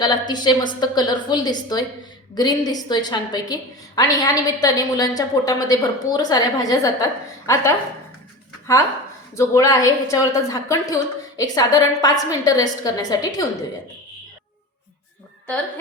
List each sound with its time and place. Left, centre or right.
0.0 s a woman's voice: centre
9.3 s a woman's voice: centre